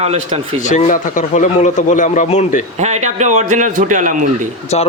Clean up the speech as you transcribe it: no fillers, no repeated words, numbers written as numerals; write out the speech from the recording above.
Holstein Friesian. শিং না থাকার ফলে মূলত বলে আমরা মুন্ডি। হ্যাঁ, এটা আপনার অরিজিনাল ঝুটিওয়ালা মুন্ডি। যার।